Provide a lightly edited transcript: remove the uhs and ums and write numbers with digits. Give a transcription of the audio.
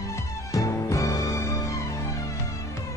(no speech)